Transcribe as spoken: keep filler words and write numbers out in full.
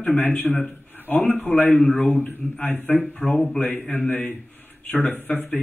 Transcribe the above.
To mention it, on the Coalisland Road, I think probably in the sort of fifty.